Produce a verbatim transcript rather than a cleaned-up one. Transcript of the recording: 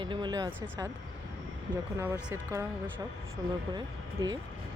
এলোমেলো আছে ছাদ, যখন আবার সেট করা হবে সব সুন্দর করে দিয়ে।